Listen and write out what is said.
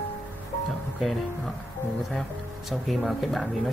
Đó, ok này, đó, mình có thấy không? Sau khi mà kết bạn thì nó.